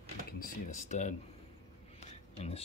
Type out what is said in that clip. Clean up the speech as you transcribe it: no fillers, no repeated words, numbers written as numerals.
You can see the stud in this.